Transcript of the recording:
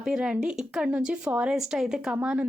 రండి. ఇక్కడ నుంచి ఫారెస్ట్ అయితే కమాన్.